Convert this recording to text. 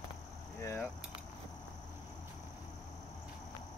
Yeah.